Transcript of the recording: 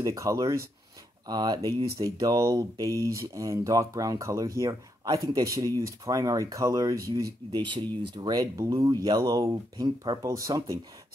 The colors, they used a dull beige and dark brown color here. I think they should have used primary colors. They should have used red, blue, yellow, pink, purple, something.